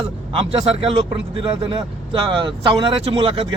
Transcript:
आमच्यासारख्या लोकप्रतिनिधीला त्यानं चावणाऱ्याची मुलाखत घ्या.